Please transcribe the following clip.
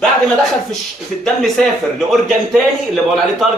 بعد ما دخل في الدم سافر ل organ تاني اللي بقول عليه target.